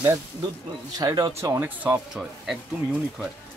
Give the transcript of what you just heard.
মেঘদূত শাড়িটা হচ্ছে অনেক সফট হয়, একদম ইউনিক হয়।